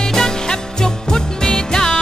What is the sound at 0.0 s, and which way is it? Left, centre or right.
Music, left.